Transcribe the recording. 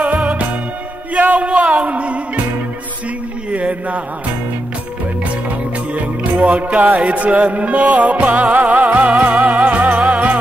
要忘你心也难，问苍天我该怎么办？